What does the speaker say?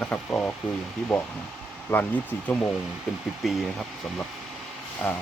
นะครับ ก็คืออย่างที่บอกนะ run 24 ชั่วโมงเป็นปีๆนะครับสำหรับ